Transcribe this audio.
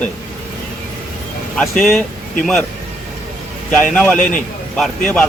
असे टिमर चायनावाल्यांनी भारतीय बाजार.